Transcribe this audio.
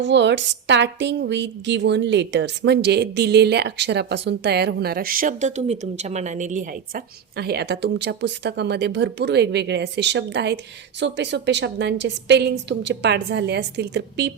Word starting with given letters, म्हणजे दिलेल्या अक्षरापासून तयार होणारा शब्द तुम्ही तुमच्या मनाने लिहायचा आहे. आता तुमच्या पुस्तकामध्ये भरपूर वेगवेगळे असे शब्द आहेत. सोपे सोपे शब्दांचे स्पेलिंग्स तुमचे पाठ झाले असतील तर पी.